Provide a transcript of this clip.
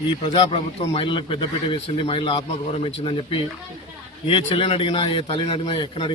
ఈ ప్రజాప్రభుత్వం మహిళలకు పెద్దపీట వేసింది, మహిళల ఆత్మగౌరవం ఇచ్చిందని చెప్పి ఏ చెల్లెని అడిగినా, ఏ తల్లిని అడిగినా, ఎక్కడ అడిగినా.